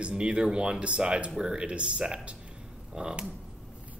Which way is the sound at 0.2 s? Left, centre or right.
Right.